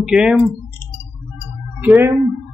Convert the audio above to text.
કેમ? કેમ?